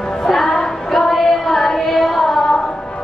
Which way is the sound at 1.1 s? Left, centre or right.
Centre.